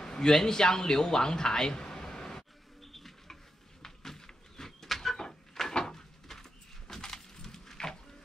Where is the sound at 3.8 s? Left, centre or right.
Centre.